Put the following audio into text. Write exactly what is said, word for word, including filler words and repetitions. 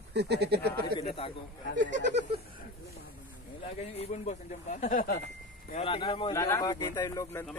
Ay, pinatago. Nilaga yung ibon, boss. Nandiyan pa? Kaya tingnan mo, hindi mo makita yung loob ng